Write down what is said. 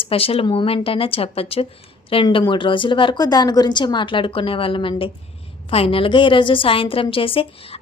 Special moment అనే చెప్పచ్చు. 2-3 రోజుల వరకు దాని గురించే మాట్లాడుకునే వాళ్ళమండి. ఫైనల్గా ఈరోజు సాయంత్రం చేసి.